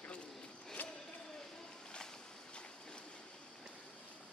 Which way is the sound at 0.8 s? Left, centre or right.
Left.